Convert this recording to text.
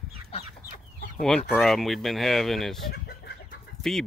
One problem we've been having is feed.